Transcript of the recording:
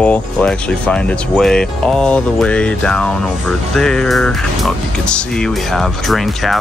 Will actually find its way all the way down over there. Oh, you can see we have drain cap.